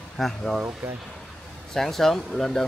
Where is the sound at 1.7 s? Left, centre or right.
Centre.